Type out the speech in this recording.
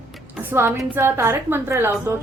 स्वामींचा तारक मंत्र लावतो.